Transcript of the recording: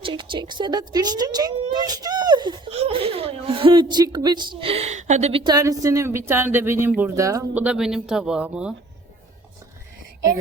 Çek çek Sedat, güçlü çek, güçlü. Çıkmış. Hadi bir tanesini, bir tane de benim burada. Bu da benim tabağımı.